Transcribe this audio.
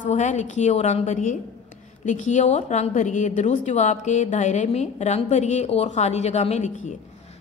वो है लिखिए और रंग भरिए। लिखिए और रंग भरिए। दुरुस्त जवाब के दायरे में रंग भरिए और खाली जगह में लिखिए।